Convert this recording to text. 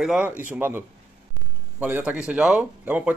Rueda y zumbando. Vale, ya está aquí sellado. Le hemos puesto